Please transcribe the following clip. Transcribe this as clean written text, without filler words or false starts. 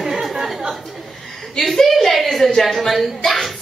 You see, ladies and gentlemen, that's